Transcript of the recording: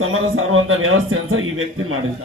ಸಮರ ಸಾರುವಂತ ವ್ಯವಸ್ಥೆಯನ್ನು ಸಹ ಈ ವ್ಯಕ್ತಿ ಮಾಡಿದ್ದ.